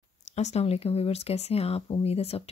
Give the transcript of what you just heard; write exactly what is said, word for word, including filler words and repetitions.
अस्सलाम वालेकुम व्यूअर्स, कैसे हैं आप? उम्मीद है सब।